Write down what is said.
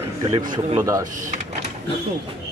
Dilip Shukla Das.